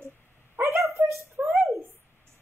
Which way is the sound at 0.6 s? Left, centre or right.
Right.